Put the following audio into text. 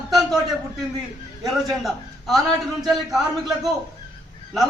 రక్తంతో పుట్టింది ఎర్ర జెండా. ఆనాటి నుంచి కార్మికులకు.